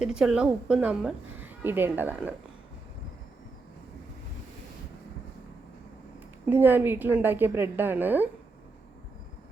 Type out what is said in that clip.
അനുസരിച്ചുള്ള ഉപ്പ് നമ്മൾ ഇടേണ്ടതാണ്. ഇത് ഞാൻ വീട്ടിലുണ്ടാക്കിയ ബ്രെഡാണ്.